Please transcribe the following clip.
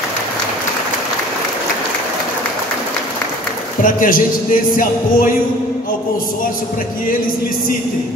Para que a gente dê esse apoio ao consórcio para que eles licitem.